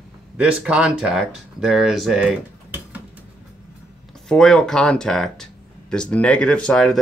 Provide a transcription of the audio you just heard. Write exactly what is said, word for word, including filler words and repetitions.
This contact, there is a foil contact. This is the negative side of the